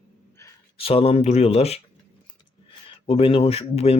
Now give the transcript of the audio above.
Sağlam duruyorlar. Bu benim.